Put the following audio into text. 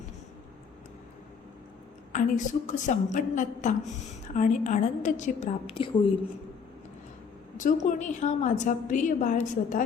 आणि सुख संपन्नता आणि आनंदाची प्राप्ती होईल. जो कोणी हा माझा प्रिय बाळ स्वतः.